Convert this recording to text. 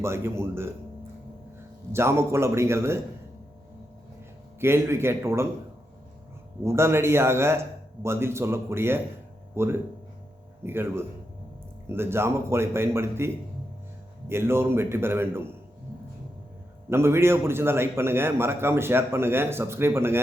பாக்கியம் உண்டு. ஜாமக்கோல் அப்படிங்கிறது கேள்வி கேட்டவுடன் உடனடியாக பதில் சொல்லக்கூடிய ஒரு நிகழ்வு. இந்த ஜாமக்கோலை பயன்படுத்தி எல்லோரும் வெற்றி பெற வேண்டும். நம்ம வீடியோ பிடிச்சிருந்தால் லைக் பண்ணுங்கள், மறக்காமல் ஷேர் பண்ணுங்கள், சப்ஸ்கிரைப் பண்ணுங்கள்.